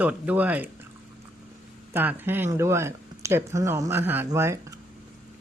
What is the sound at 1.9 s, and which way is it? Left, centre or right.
Speech, centre.